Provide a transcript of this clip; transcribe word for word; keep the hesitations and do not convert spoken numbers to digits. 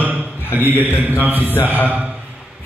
حقيقة كان في الساحة.